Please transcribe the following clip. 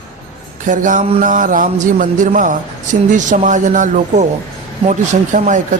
ખેરગામના રામજી મંદિરમાં સિંધી સમાજના લોકો મોટી સંખ્યામાં એકત્ર.